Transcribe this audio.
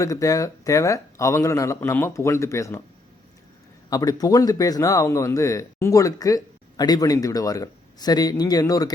தேவை அவங்கள நம்ம புகழ்ந்து பேசணும். அப்படி புகழ்ந்து பேசினா அவங்க வந்து உங்களுக்கு அடிபணிந்து விடுவார்கள். சரி, நீங்கள் இன்னொரு.